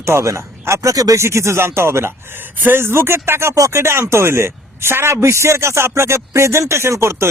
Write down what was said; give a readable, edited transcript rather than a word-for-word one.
হবে না, আপনাকে বেশি কিছু জানতে হবে না। ফেসবুকের টাকা পকেটে আনতে হইলে সারা বিশ্বের কাছে আপনাকে প্রেজেন্টেশন করতে।